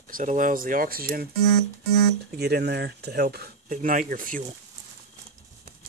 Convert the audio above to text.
because that allows the oxygen to get in there to help ignite your fuel.